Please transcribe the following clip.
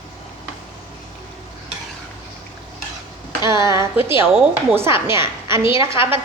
ก๋วยเตี๋ยวหมูสับเนี่ย อันนี้นะคะมัน